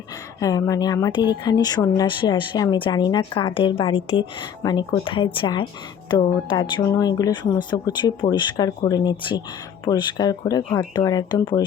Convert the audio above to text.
মানে আমাদের এখানে সন্ন্যাসী আসে, আমি জানি না কাদের বাড়িতে মানে কোথায় যায়, তো তার জন্য এগুলো সমস্ত কিছুই পরিষ্কার করে নিচ্ছি। পরিষ্কার করে ঘর দোয়ার একদম পরিষ্কার।